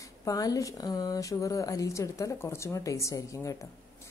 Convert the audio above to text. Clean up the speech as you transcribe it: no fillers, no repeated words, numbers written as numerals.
പാലിൽ ഷുഗർ അലിയിച്ചെടുത്താൽ കുറച്ചും കൂടെ ടേസ്റ്റ് ആയിരിക്കും കേട്ടോ.